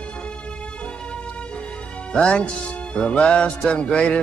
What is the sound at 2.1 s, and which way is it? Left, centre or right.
Speech, left.